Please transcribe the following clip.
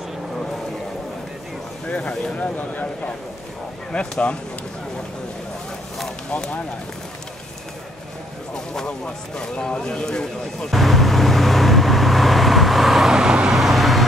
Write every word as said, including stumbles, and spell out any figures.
Det är helgen räddad i alla fall. Nästan. Ja, nej, nej. Stoppar de nästa.